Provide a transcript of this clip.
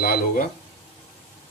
लाल होगा।